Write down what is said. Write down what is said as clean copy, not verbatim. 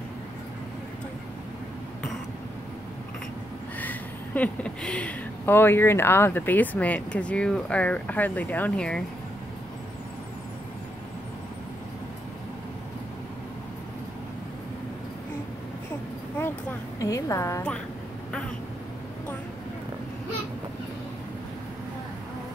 Oh, you're in awe of the basement because you are hardly down here. Ayla.